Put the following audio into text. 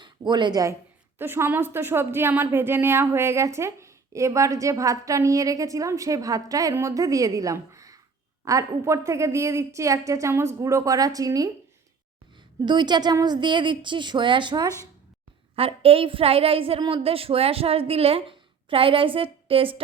গলে যায়। তো সমস্ত সবজি আমার ভেজে নেওয়া হয়ে গেছে। এবার যে ভাতটা নিয়ে রেখেছিলাম সেই ভাতটা এর মধ্যে দিয়ে দিলাম। আর উপর থেকে দিয়ে দিচ্ছি 1 চা চামচ গুঁড়ো করা চিনি, 2 চা চামচ দিয়ে দিচ্ছি সয়া সস। আর এই ফ্রাইড রাইসের মধ্যে সয়া সস দিলে ফ্রাইড রাইসের টেস্টটা।